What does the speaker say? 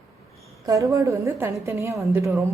கருவாடு வந்து தனித்தனியாக வந்துடும். ரொம்ப.